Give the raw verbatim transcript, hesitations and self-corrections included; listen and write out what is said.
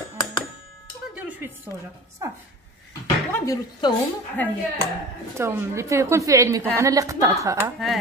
وغنديروا شوية الصوجه صافي، وغنديروا الثوم. ها هي الثوم اللي يكون في علمكم، أنا اللي قطعتها. آه.